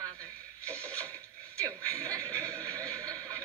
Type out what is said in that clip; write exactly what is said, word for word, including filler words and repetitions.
Father. Do.